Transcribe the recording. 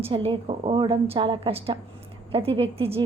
ఊహించలేకపోవడం చాలా కష్టం. ప్రతి వ్యక్తి.